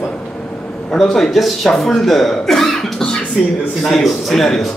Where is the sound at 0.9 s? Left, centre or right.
Centre.